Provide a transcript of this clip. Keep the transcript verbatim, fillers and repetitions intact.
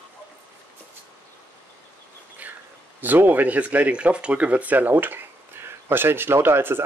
So, wenn ich jetzt gleich den Knopf drücke, wird es sehr laut. Wahrscheinlich lauter als das